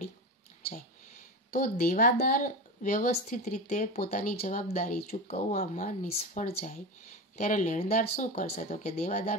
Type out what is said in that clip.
જાય. તો દેવાદાર વ્યવસ્થિત રીતે પોતાની જવાબદારી ચૂકવવામાં નિષ્ફળ જાય ત્યારે લેણદાર શું કરશે? તો કે દેવાદાર.